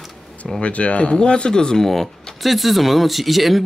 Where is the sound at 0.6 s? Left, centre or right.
Left.